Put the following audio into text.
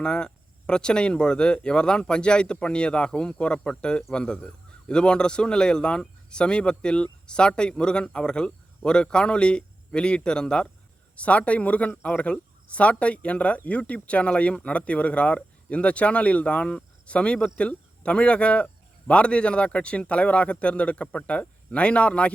பிரச்சனையின் பொழுது இவர்தான் பஞ்சாயத்து பண்ணியதாகவும் கூறப்பட்டு வந்தது. இதுபோன்ற சூழ்நிலையில்தான் சமீபத்தில் சாட்டை முருகன் அவர்கள் ஒரு காணொளி வெளியிட்டிருந்தார். சாட்டை முருகன் அவர்கள் சாட்டை என்ற யூடியூப் சேனலையும் நடத்தி வருகிறார். இந்த சேனலில்தான் சமீபத்தில் தமிழக பாரதிய ஜனதா கட்சியின் தலைவராக தேர்ந்தெடுக்கப்பட்ட நயினார்.